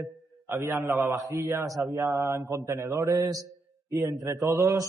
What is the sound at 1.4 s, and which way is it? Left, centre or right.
A man's voice, right.